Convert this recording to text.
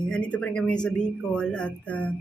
Andito pa rin kami sa Bicol at